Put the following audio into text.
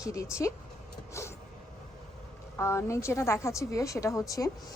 দিচ্ছি। নেক্সট যেটা দেখাচ্ছি ভিউয়ার সেটা হচ্ছে